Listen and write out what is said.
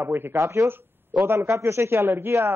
που έχει κάποιος. Όταν κάποιος έχει αλλεργία